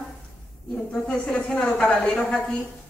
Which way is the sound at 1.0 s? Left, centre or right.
Centre.